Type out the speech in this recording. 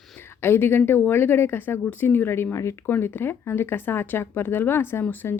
5 ಗಂಟೆ ಒಳಗಡೆ ಕಸ ಗುಡಿಸಿ ನೀವು ರೆಡಿ ಮಾಡಿ ಇಟ್ಕೊಂಡಿದ್ರೆ, ಅಂದರೆ ಕಸ ಆಚೆ ಹಾಕ್ಬಾರ್ದಲ್ವ ಮುಸ್ಸಂಜೆ.